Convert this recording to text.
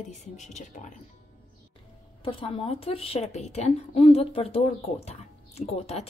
Përgatisim sheqerparen. Për ta matur sherbetin, unë do të përdor gota. Gotat.